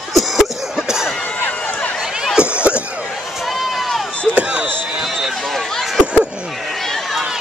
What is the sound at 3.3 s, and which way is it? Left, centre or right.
Run, centre.